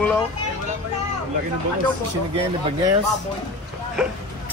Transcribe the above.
Laki ng bangus. Sinigang na bangus.